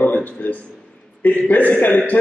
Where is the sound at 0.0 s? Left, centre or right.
Left.